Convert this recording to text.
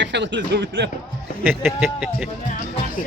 একসাথে ছবি দিলাম।